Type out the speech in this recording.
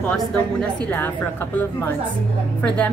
Pause daw muna sila for a couple of months for them.